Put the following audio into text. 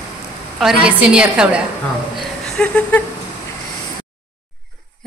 और ये सीनियर खवड़ा। हाँ।